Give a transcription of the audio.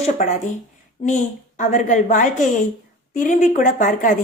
சந்தோஷப்படாதே. நீ அவர்கள் வாழ்க்கையை திரும்பி கூட பார்க்காதே.